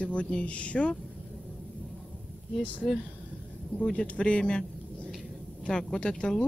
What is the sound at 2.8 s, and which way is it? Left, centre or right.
Speech, centre.